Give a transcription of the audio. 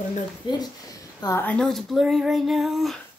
Another vid. I know it's blurry right now.